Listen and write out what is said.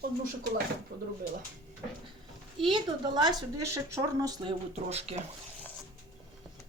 Одну шоколадку подробила. І додала сюди ще чорносливу трошки.